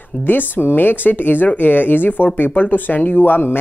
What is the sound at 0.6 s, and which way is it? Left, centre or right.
Speech, left.